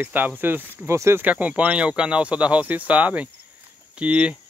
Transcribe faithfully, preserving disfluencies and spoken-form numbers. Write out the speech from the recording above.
Tá, vocês, vocês que acompanham o canal Sou da Roça sabem que